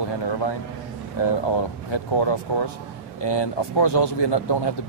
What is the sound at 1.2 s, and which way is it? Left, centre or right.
A man's voice, left.